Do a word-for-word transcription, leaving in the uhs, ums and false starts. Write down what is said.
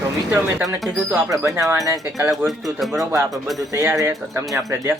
તો મિત્રો, મેં તમને કીધું તો આપણે બનાવવાના કંઈક અલગ વસ્તુ, તો બરોબર આપણે બધું તૈયાર છે, તો તમને આપણે દેખ.